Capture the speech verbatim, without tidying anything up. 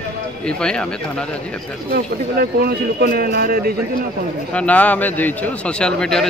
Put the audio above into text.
ଏଇ ପାଇଁ ଆମେ ଥାନାରେ ଆଜି ଏଫଆଇଆର୍। ପର୍ଟିକୁଲାର କୌଣସି ଲୋକ ନାଁରେ ଦେଇଛନ୍ତି ନା କ'ଣ? ନା, ଆମେ ଦେଇଛୁ ସୋସିଆଲ ମିଡ଼ିଆରେ।